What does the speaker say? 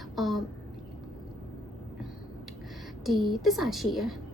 အော်ဒီသစ္စာရှိရယ်။